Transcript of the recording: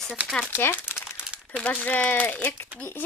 W karcie. Chyba że jak